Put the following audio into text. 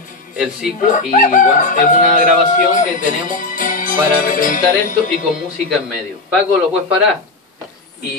El ciclo y bueno, es una grabación que tenemos para representar esto y con música en medio. Paco, ¿lo puedes parar? Y